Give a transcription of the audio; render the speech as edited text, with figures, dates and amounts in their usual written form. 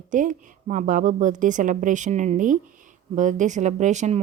అయితే మా బాబు birthday celebration అండి. Birthday celebration.